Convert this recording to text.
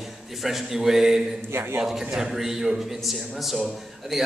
the French New Wave and all the contemporary European cinema. So I think.